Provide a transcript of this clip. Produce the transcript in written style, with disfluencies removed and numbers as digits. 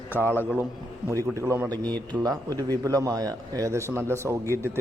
കാളകളും മുരിക്കുട്ടികളും അടങ്ങിയിട്ടുള്ള ഒരു വിപുലമായ ഏകദേശം നല്ല സൗകര്യത്തിൽ.